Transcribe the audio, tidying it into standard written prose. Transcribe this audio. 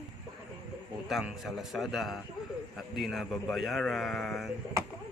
Utang sa Lazada at di na babayaran.